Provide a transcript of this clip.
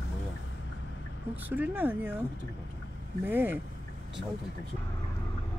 뭐야? 독수리는 아니야. 거기 저기 봐. 매. 하여튼 독수리.